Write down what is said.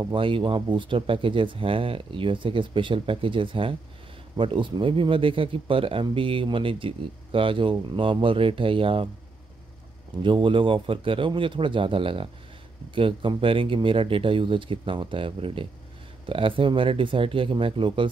वहीं वहाँ booster packages हैं, यूएसए के स्पेशल पैकेजेस हैं, बट उसमें भी मैं देखा कि पर एमबी माने का जो नॉर्मल रेट है या जो वो लोग ऑफ़र कर रहे हैं वो मुझे थोड़ा ज़्यादा लगा कंपेयरिंग कि मेरा डेटा यूजेज कितना होता है एवरीडे। तो ऐसे में मैंने डिसाइड किया कि मैं एक लोकल।